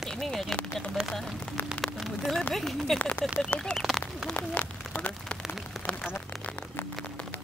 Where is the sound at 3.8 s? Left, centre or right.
Centre.